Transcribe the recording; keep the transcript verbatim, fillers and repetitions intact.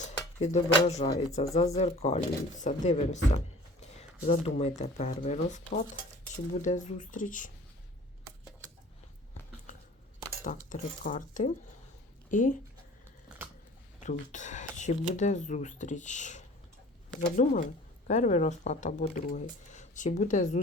Відображаються, зазеркалюються. Дивимося. Задумайте перший розклад, чи буде зустріч. Так, три карти. І тут, чи буде зустріч? Задумали? Перший розклад або другий. Чи буде зустріч?